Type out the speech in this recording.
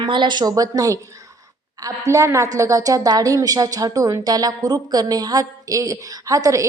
आम्हाला शोभत नाही. आपल्या नातलगाच्या दाढी मिशा छाटून त्याला कुरूप करणे हा तर.